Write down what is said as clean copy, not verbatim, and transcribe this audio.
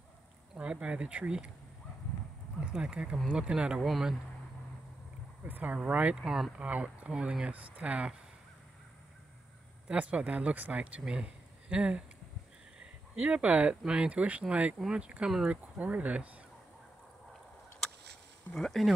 Right by the tree. It's like I'm looking at a woman with her right arm out holding a staff. That's what that looks like to me. Yeah. Yeah, but my intuition, like, why don't you come and record this? But anyway.